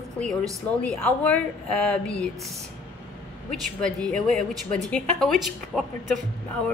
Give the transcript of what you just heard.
Quickly or slowly our beats. Which body, which part of our